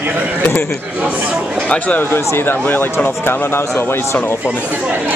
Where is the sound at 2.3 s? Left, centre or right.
Left.